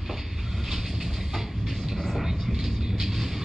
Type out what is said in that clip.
(no speech)